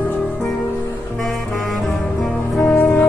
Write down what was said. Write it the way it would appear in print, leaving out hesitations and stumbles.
(no speech)